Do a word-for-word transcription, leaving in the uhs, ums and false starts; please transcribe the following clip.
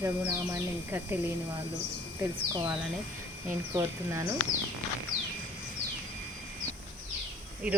ప్రభునామాన్ని ఇంకా తెలియని వాళ్ళు తెలుసుకోవాలని నేను కోరుతున్నాను.